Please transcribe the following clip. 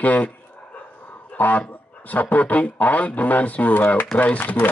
Are supporting all demands you have raised here.